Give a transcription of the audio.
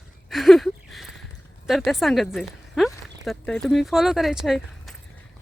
तर त्या सांगत जाईल. हां, तर ते तुम्ही फॉलो करायचे आहे.